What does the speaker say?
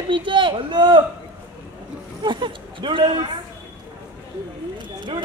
पीछे।